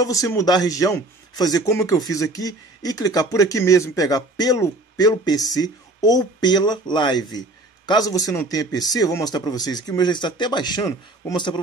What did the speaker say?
Você mudar a região, fazer como que eu fiz aqui e clicar por aqui mesmo, pegar pelo PC ou pela live. Caso você não tenha PC, eu vou mostrar para vocês aqui, o meu já está até baixando, vou mostrar para